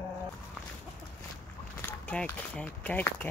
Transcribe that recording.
Kijk, kijk, kijk, kijk.